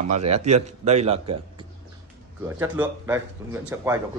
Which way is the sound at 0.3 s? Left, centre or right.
Right.